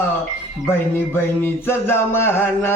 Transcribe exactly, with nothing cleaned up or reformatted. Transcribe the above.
बहिणी बहिणीचा जमाना.